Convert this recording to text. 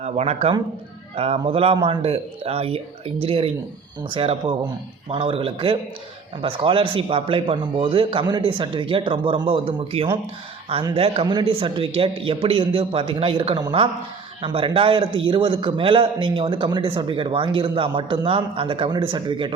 வணக்கம். முதலாம் ஆண்டு இன்ஜினியரிங் சேரப்போகும் மாணவர்களுக்கு நம்ம ஸ்காலர்ஷிப் அப்ளை பண்ணும்போது கம்யூனிட்டி சர்டிஃபிகேட் ரொம்ப ரொம்ப வந்து முக்கியம். அந்த கம்யூனிட்டி சர்டிஃபிகேட் எப்படி வந்து பார்த்திங்கன்னா இருக்கணும்னா, நம்ம 2020க்கு மேலே நீங்கள் வந்து கம்யூனிட்டி சர்டிஃபிகேட் வாங்கியிருந்தால் மட்டும்தான் அந்த கம்யூனிட்டி சர்டிஃபிகேட்.